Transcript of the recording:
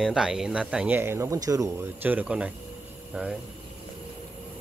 Tải là tải nhẹ nó vẫn chưa đủ chơi được con này. Đấy.